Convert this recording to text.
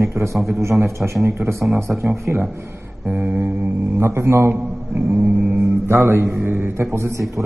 Niektóre są wydłużone w czasie, niektóre są na ostatnią chwilę. Na pewno dalej te pozycje, które